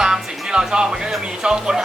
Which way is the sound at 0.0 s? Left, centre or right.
Centre.